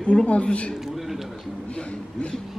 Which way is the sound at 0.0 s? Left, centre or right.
Left.